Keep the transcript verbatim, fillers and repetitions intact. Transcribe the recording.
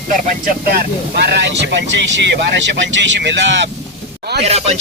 पंच्याहत्तर, बारा ऐंशी पंच्याऐंशी, बाराशे पंच्याऐंशी मिलाप, तेरा.